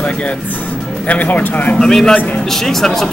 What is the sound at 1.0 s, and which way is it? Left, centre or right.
Speech, left.